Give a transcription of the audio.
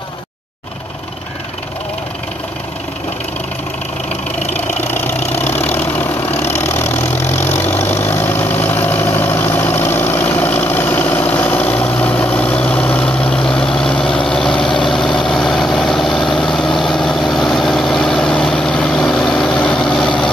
(no speech)